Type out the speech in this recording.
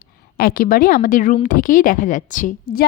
একেবারে আমাদের রুম থেকেই দেখা যাচ্ছে। যা।